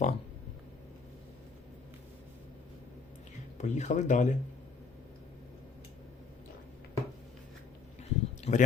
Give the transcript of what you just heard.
Поїхали далі.